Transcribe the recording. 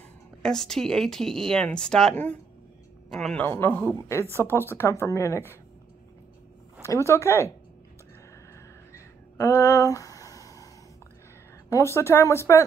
S-T-A-T-E-N, Staten. I don't know who, it's supposed to come from Munich. It was okay. Most of the time was spent